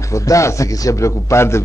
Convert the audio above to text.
Può darsi che sia preoccupante.